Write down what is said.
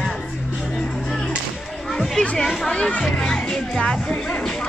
What is it? How do you say my dad?